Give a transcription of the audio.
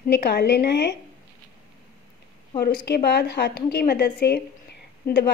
निकाल लेना है और उसके बाद हाथों की मदद से दबा।